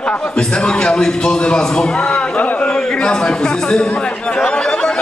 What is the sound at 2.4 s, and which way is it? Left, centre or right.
Speech, left.